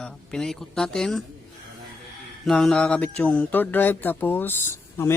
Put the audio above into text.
Pinaikot natin nang nakakabit yung torque drive, tapos mamaya.